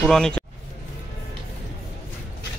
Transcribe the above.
पुरानी।